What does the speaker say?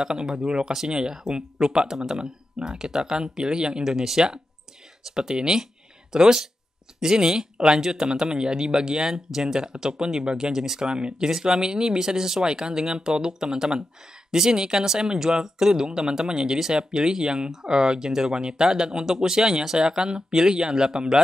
Akan ubah dulu lokasinya ya, lupa teman-teman. Nah, kita akan pilih yang Indonesia seperti ini. Terus di sini lanjut teman-teman ya, di bagian gender ataupun di bagian jenis kelamin. Jenis kelamin ini bisa disesuaikan dengan produk teman-teman. Di sini karena saya menjual kerudung teman-teman ya, jadi saya pilih yang gender wanita, dan untuk usianya saya akan pilih yang 18.